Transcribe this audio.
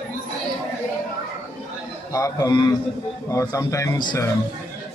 Appam, or sometimes.